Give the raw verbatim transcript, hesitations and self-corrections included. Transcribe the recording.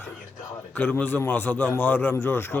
Kırmızı Masa'da Muharrem Coşkun.